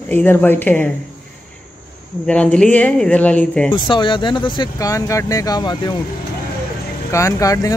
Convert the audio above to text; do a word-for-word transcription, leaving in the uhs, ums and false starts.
इधर बैठे हैं, इधर अंजलि है, इधर ललित है। गुस्सा हो जाता है ना तो उसके कान काटने के काम आते हैं ऊँट, कान काट देंगे।